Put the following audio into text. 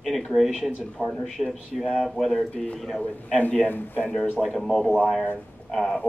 Integrations and partnerships you have, whether it be, you know, with MDM vendors like a MobileIron,